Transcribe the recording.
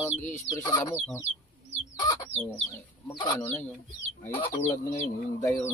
Mag-i-spray sa damo. Oh. Oh, ay, magkano na yun? Ay tulad na ngayon, yung Dairon.